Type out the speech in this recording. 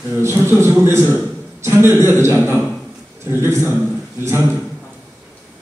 솔선수범해서 참여를 해야 되지 않나, 저는 이렇게 생각합니다. 이상입니다.